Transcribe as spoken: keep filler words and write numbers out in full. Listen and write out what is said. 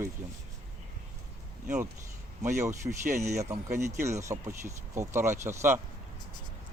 И вот мое ощущение, я там конетелился почти полтора часа.